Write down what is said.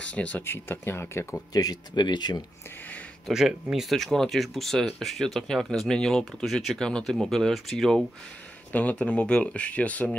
Vlastně začít tak nějak jako těžit ve větším. Takže místečko na těžbu se ještě tak nějak nezměnilo, protože čekám na ty mobily, až přijdou. Tenhle ten mobil ještě jsem